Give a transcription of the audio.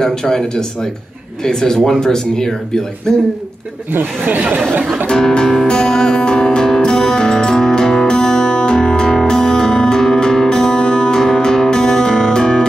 I'm trying to just like, in case there's one person here, I'd be like, man.